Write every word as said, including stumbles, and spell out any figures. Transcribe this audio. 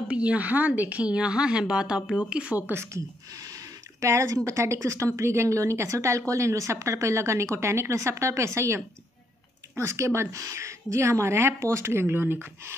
अब यहाँ देखें, यहाँ है बात आप लोगों की फोकस की। Parasympathetic system pre ganglionic acetylcholine receptor पे लगा, निकोटेनिक रिसेप्टर पे, सही है। उसके बाद ये हमारा है पोस्ट गैंग्लियोनिक।